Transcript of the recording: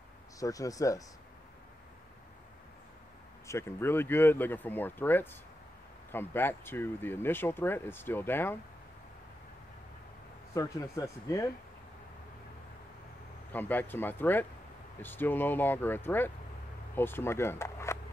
Search and assess. Checking really good, looking for more threats. Come back to the initial threat, it's still down. Search and assess again. Come back to my threat. It's still no longer a threat. Holster my gun.